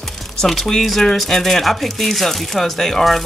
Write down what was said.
Some tweezers, and then I picked these up because they are